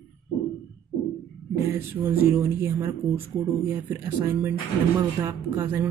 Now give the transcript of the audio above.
-101, ये हमारा course code हो गया। फिर असाइनमेंट नंबर होता है आपका, असाइनमेंट।